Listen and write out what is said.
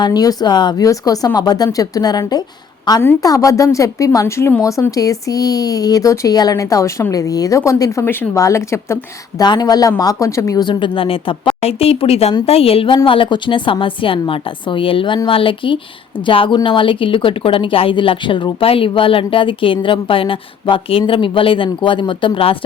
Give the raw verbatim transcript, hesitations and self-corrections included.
News views కోసం అబద్ధం చెప్తున్నారంటే, అంత అబద్ధం చెప్పి మనుషుల్ని మోసం చేసి ఏదో చేయాలనేది అవసరం లేదు. ఏదో కొంత ఇన్ఫర్మేషన్ వాళ్ళకి చెప్తాం, దానివల్ల మాకు కొంచెం యూజ్ ఉంటుందనే తప్ప. అయితే ఇప్పుడు ఇదంతా ఎల్ వన్ వాళ్ళకి వచ్చిన సమస్య అనమాట. So L one వాళ్ళకి జాగున్న వాళ్ళకి ఇల్లు కట్టుకోవడానికి ఐదు లక్షల రూపాయలు ఇవ్వాలంటే అది కేంద్రం పైన, కేంద్రం ఇవ్వలేదనుకో, అది మొత్తం రాష్ట్ర.